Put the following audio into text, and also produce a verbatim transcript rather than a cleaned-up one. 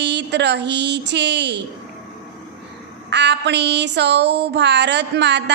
રહી છે. આપણે સૌ ભારત માતા.